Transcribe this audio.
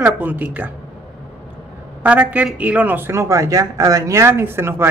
La puntica para que el hilo no se nos vaya a dañar ni se nos vaya.